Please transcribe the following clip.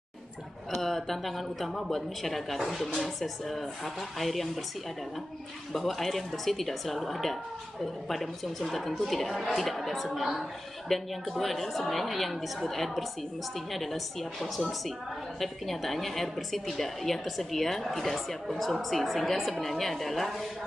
Tantangan utama buat masyarakat untuk mengakses air yang bersih adalah bahwa air yang bersih tidak selalu ada. Pada musim-musim tertentu tidak ada sebenarnya. Dan yang kedua adalah sebenarnya yang disebut air bersih mestinya adalah siap konsumsi. Tapi kenyataannya air bersih tidak yang tersedia tidak siap konsumsi, sehingga sebenarnya adalah